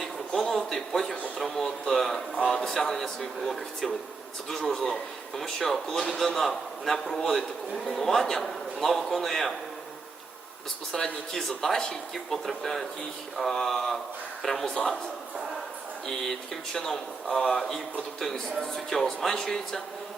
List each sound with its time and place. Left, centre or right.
0.5 s speech: centre
1.6 s speech: centre
10.9 s speech: centre
16.0 s speech: centre